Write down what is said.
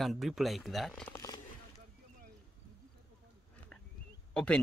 Can drip like that. Open.